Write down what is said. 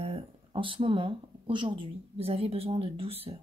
En ce moment, aujourd'hui, vous avez besoin de douceur.